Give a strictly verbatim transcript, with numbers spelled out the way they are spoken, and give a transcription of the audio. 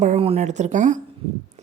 பழம் ஒன்று எடுத்திருக்கேன்.